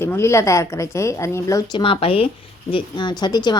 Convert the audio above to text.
मुलीला तयार करायचे आहे आणि ब्लाऊजचे माप आहे जे छातीचे माप.